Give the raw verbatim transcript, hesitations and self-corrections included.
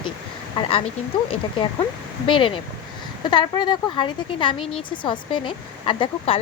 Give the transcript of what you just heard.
আর আমি কিন্তু এটাকে এখন বেড়ে নেব। তো তারপরে দেখো হাঁড়ি থেকে নামিয়ে নিয়েছি সসপ্যানে। আর দেখো কালার।